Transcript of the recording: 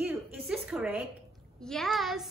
Is this correct? Yes.